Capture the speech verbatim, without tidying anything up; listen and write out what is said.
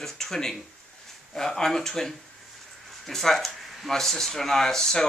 Of twinning. Uh, I'm a twin. In fact, my sister and I are so